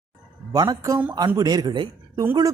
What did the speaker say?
வணக்கம் அன்பு நேர்களே, இது உங்களுக்கு.